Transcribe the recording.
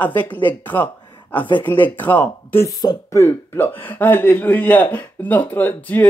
Avec les grands de son peuple. Alléluia. Notre Dieu.